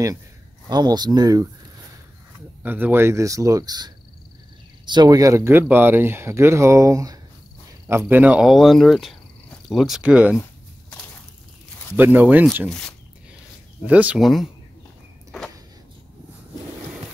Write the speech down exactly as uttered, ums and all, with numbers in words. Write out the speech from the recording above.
Almost new, the way this looks. So we got a good body, a good hull. I've been all under it. Looks good, but no engine. This one